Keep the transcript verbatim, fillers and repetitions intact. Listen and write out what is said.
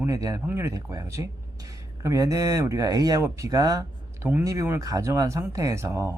대한 확률이 될 거야. 그치? 그럼 얘는 우리가 A하고 B가 독립임을 가정한 상태에서.